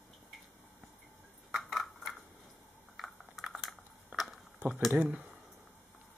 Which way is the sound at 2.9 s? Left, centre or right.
Centre.